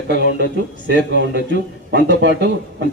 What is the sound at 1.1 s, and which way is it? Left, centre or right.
A man's voice, right.